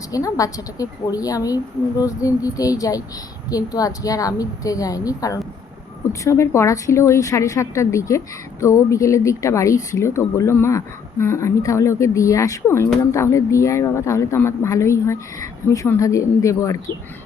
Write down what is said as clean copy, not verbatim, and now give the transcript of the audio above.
আজকে না বাচ্চাটাকে পড়িয়ে আমি রোজ দিন দিতেই যাই, কিন্তু আজকে আর আমি দিতে যাইনি, কারণ উৎসবের পড়া ছিল ওই 7:30টার দিকে। তো ও বিকেলের দিকটা বাড়িই ছিল, তো বললো মা আমি তাহলে ওকে দিয়ে আসবো। আমি বললাম তাহলে দিয়ে আয় বাবা, তাহলে তো আমার ভালোই হয়, আমি সন্ধ্যা দেবো আর কি।